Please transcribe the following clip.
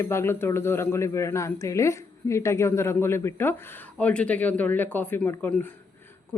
ಬಾಗಿಲು ತೊಳೆದು ರಂಗೋಲಿ ಬಿಡೋಣ ಅಂತೇಳಿ ನೀಟಾಗಿ ಒಂದು ರಂಗೋಲಿ ಬಿಟ್ಟು, ಅವಳ ಜೊತೆಗೆ ಒಂದು ಒಳ್ಳೆ ಕಾಫಿ ಮಾಡ್ಕೊಂಡು.